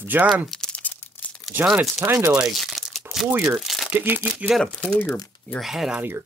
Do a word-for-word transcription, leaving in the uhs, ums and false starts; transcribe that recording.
John, John, it's time to like pull your, get, you, you, you gotta pull your, your head out of your